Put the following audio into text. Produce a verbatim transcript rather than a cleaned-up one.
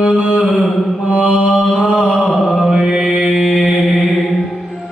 മാതാവേ.